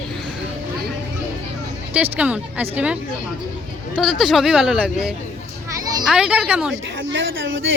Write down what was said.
Test কেমন আইসক্রিমের? তোদের তো সবই ভালো লাগবে। আর এটার কেমন? ঠান্ডা তার মধ্যে।